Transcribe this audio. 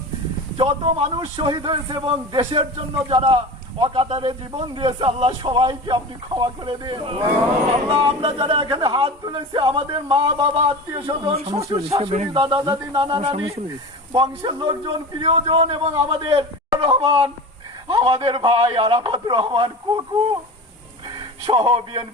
যত মানুষ শহীদ হয়েছে এবং দেশের জন্য যারা অকাতরে জীবন দিয়েছে, আল্লাহ সবাইকে আপনি ক্ষমা করে দিন। আল্লাহ, আমরা যারা এখানে হাত তুলেছি, আমাদের মা বাবা, আত্মীয় স্বজন, শ্বশুর শাশুড়ি, দাদা দাদি, নানা নানি, বংশের লোকজন, প্রিয়জন এবং আমাদের রহমান, আমাদের ভাই আরাফাত রহমান কোকো সহ বিএনপি।